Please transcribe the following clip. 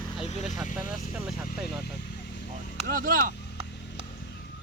আইপিএলে 7টা ম্যাচ খেললে 7টাই not out. দূরা দূরা।